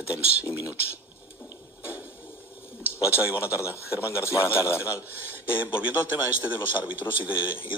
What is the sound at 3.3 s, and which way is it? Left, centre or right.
A man's voice, left.